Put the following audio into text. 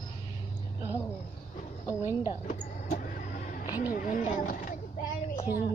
Oh, a window. Any window. Clean.